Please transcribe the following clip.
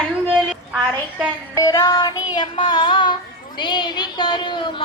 கண்களில் அரை கண்ணு ராணியம்மா தேவி.